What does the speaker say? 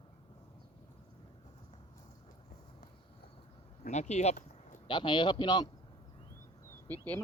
นาคีครับจัดให้ครับพี่น้อง ปิดเกม